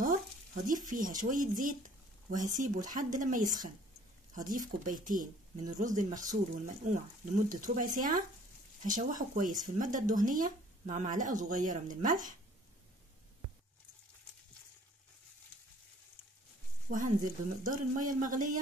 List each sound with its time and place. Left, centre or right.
0.8 s speech: right
16.9 s speech: right